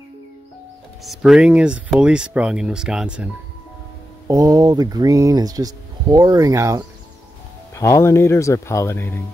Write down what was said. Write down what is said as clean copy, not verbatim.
Spring is fully sprung in Wisconsin. All the green is just pouring out. Pollinators are pollinating.